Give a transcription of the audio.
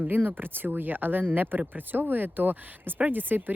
Сумлінно працює, але не перепрацьовує, то насправді цей період.